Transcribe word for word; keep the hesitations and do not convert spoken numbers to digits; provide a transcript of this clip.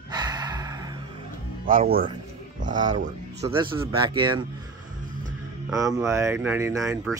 A lot of work. A lot of work. So this is back in. I'm like ninety-nine percent.